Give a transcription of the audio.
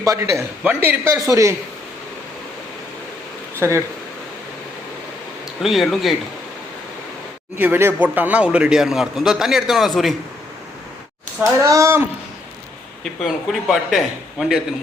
பாட்டிட்டு வண்டி ரிப்பேர் சூரி. சரி, லுங்கி லுங்கி ஆகிட்டு இங்கே வெளியே போட்டான்னா உள்ள ரெடியாக இருக்கணும் அர்த்தம். இந்த தண்ணி எடுத்துன்னு சூரி. சாய்ராம். இப்போ இவனை குளிப்பாட்டு வண்டி எடுத்துன்னு.